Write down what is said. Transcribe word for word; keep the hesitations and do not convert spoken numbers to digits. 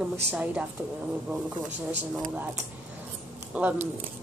On my side after um, roller coasters and all that. Um.